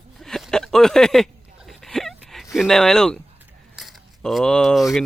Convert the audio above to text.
โอ้ย ขึ้นได้ไหมลูก โอ้ขึ้น